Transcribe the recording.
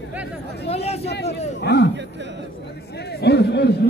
Ha. Olish, olish.